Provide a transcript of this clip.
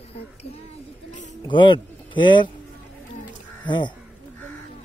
Good. फिर? हाँ।